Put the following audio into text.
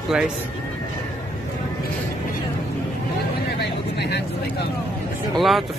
Place. A lot of